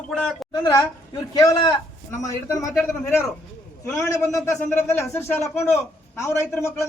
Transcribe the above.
ಕೂಡ ಅಂತಂದ್ರ ಇವ್ರು ಕೇವಲ ನಮ್ಮ ಇಡ್ತಾನೆ ಮಾತಾಡ್ತಾರೆ ನಮ್ಮ ಹಿರಿಯರು. ಚುನಾವಣೆ ಬಂದಂತ ಸಂದರ್ಭದಲ್ಲಿ ಹಸಿರು ಶಾಲ್ ಹಾಕೊಂಡು ನಾವು ರೈತರ ಮಕ್ಕಳ.